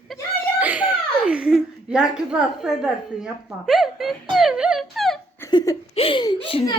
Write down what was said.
Ya kızı hasta edersin, yapma. Şimdi.